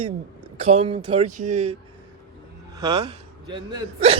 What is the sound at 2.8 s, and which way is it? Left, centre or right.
A man's voice, centre.